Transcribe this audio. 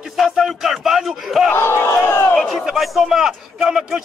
Que só saiu Carvalho. Ah, então, Odin, você vai tomar. Calma que eu